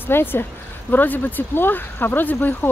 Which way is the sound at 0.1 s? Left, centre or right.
Left.